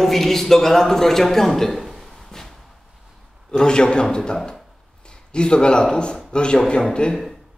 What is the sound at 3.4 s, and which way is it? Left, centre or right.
A man's voice, left.